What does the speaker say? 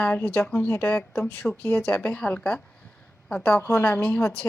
আর যখন এটা একদম শুকিয়ে যাবে হালকা, তখন আমি হচ্ছে।